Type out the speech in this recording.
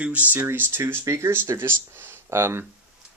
Series 2 speakers. They're just